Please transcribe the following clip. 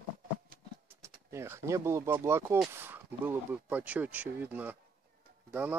Эх, не было бы облаков, было бы почетче видно до.